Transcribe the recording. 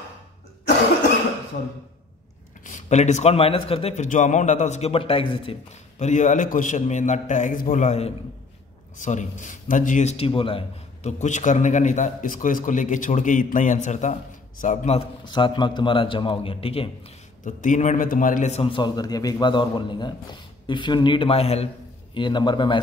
Sorry, पहले discount minus करते, फिर जो अमाउंट आता उसके ऊपर टैक्स देते। पर ये वाले क्वेश्चन में ना टैक्स बोला है, सॉरी ना जीएसटी बोला है, तो कुछ करने का नहीं था, इसको लेके छोड़ के इतना ही आंसर था। 7 मार्क तुम्हारा जमा हो गया, ठीक है। तो 3 मिनट में तुम्हारे लिए सम सॉल्व कर दिया। अभी एक बात और बोलने का, if you need my help, ये नंबर पे मैसेज।